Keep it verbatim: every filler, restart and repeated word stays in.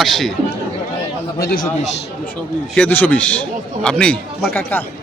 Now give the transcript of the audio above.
আশি। দুশো বিশ। কে দুশো বিশ? আপনি? আমার কাকা।